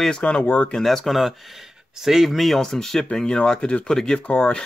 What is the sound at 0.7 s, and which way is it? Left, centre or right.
Speech, centre.